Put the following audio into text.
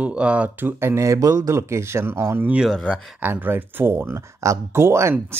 To enable the location on your Android phone, go and